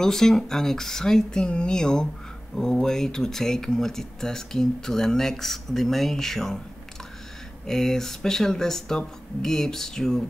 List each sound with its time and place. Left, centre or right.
0.0 s speech: centre
7.6 s speech: centre